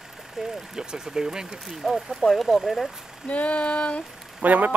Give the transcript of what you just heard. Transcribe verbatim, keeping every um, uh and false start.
โอเค หยดใส่สะดือแม่งทุกที เออถ้าปล่อยก็บอกเลยนะ หนึ่ง มันยังไม่